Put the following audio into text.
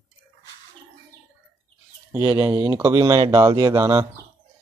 ये लें जी, इनको भी मैंने डाल दिया दाना।